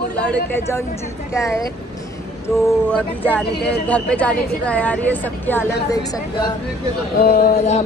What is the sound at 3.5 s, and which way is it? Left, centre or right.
Speech, left.